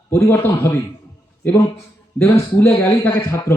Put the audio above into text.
পরিবর্তন হবেই। এবং দেখবেন স্কুলে গেলেই তাকে ছাত্র।